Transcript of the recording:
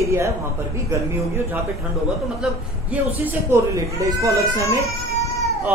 Area है वहां पर भी गर्मी होगी और जहां पे ठंड होगा तो मतलब ये उसी से कोरिलेटेड है, इसको अलग से हमें।